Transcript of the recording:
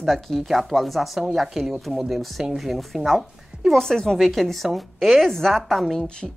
Daqui, que é a atualização, e aquele outro modelo sem o G no final. E vocês vão ver que eles são exatamente